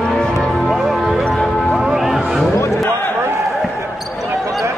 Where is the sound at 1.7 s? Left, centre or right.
Centre.